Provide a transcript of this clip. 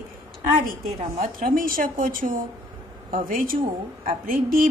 આ રીતે રમત રમી શકો છો. હવે જુઓ, આપણે ડી.